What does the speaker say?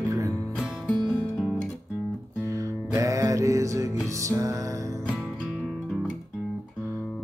That is a good sign.